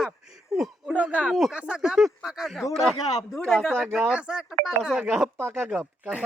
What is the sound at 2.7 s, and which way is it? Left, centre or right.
Speech, centre.